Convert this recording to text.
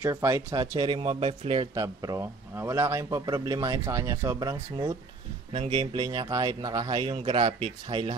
Fight sa Cherry Mobile Flare Tab Pro. Wala kayong poproblemahin sa kanya. Sobrang smooth ng gameplay niya kahit naka-high yung graphics, high lahat.